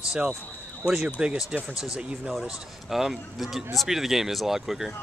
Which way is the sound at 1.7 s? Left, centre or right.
Centre.